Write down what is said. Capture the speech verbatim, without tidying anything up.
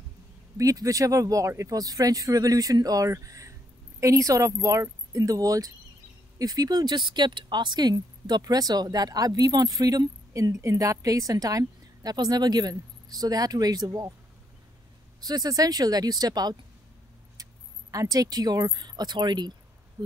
Be it whichever war, it was French Revolution or any sort of war in the world, if people just kept asking the oppressor that I, we want freedom in, in that place and time, that was never given. So they had to wage the war. So it's essential that you step out and take to your authority.